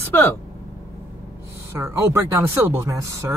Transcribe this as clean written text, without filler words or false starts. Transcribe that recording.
Spell. Sir. Oh, break down the syllables, man.